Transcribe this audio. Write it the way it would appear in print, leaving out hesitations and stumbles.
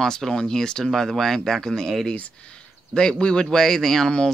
Hospital in Houston, by the way, back in the 80s. We would weigh the animals.